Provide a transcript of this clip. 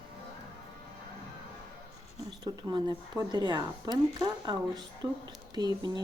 Ось тут у мене подряпинка, а ось тут півні.